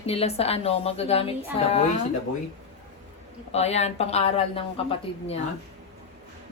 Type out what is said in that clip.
Nila sa ano, magagamit sa Daboy, si Daboy. O, ayan, pang-aral ng kapatid niya. Ha?